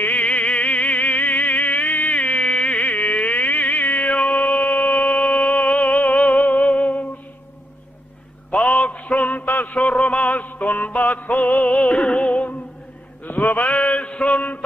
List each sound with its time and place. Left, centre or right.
0.0 s music: left
8.5 s mantra: left
9.8 s music: left
13.2 s mantra: left